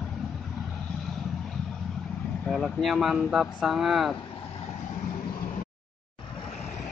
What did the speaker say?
Velgnya mantap sangat.